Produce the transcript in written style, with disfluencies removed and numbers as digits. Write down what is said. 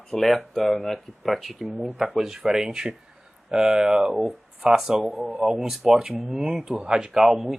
Atleta, né, que pratique muita coisa diferente, ou faça algum esporte muito radical, muito